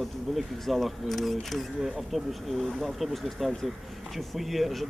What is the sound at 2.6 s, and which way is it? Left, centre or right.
Speech, centre.